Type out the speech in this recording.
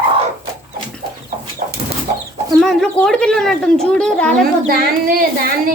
అమ్మ, అందులో కోడి పిల్ల ఉన్నట్టుంది చూడు, రాలేకపోతుంది. దాన్ని.